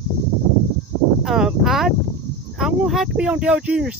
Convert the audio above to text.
I'm going to have to be on Dale Jr.'s.